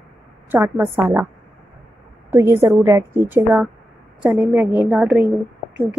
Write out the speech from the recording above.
चाट मसाला, तो ये ज़रूर ऐड कीजिएगा। चने मैं अगेन डाल रही हूँ क्योंकि।